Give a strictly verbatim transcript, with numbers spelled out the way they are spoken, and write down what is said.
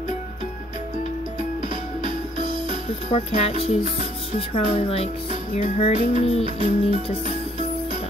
This poor cat, she's, she's probably like, you're hurting me, you need to stop.